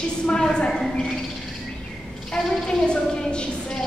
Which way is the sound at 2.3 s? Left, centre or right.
Centre.